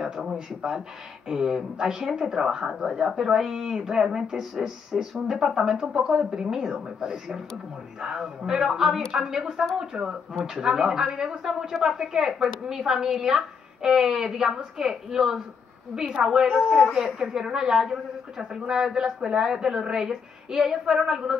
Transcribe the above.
Teatro Municipal. Hay gente trabajando allá, pero ahí realmente es un departamento un poco deprimido, me parece. ¿Cierto? Como olvidado. Pero a mí me gusta mucho. Mucho, A mí me gusta mucho, aparte que pues mi familia, digamos que los bisabuelos crecieron allá. Yo no sé si escuchaste alguna vez de la Escuela de los Reyes, y ellos fueron algunos